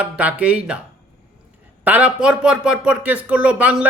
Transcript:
ডাকেই না। তারা পরপর পরপর কেস করলো। বাংলা।